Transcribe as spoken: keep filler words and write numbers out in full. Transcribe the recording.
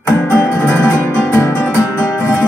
(no speech)